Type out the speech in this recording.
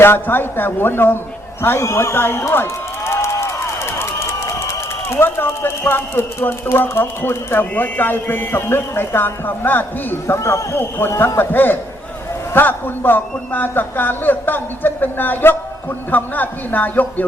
อย่าใช้แต่หัวนม ใช้หัวใจด้วย หัวนมเป็นความสุขส่วนตัวของคุณ แต่หัวใจเป็นสำนึกในการทำหน้าที่สำหรับผู้คนทั้งประเทศ ถ้าคุณบอกคุณมาจากการเลือกตั้งดิฉันเป็นนายก คุณทำหน้าที่นายกเดี๋ยว